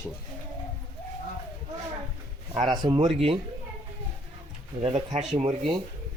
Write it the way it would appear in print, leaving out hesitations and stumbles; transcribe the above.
আর আছে মুরগি, এটা হলো খাসি মুরগি।